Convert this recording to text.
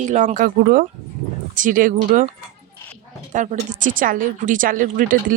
লঙ্কা গুঁড়ো, জিরে গুঁড়ো, তারপরে দিচ্ছি চালের গুঁড়ি। চালের গুঁড়িটা দিলে।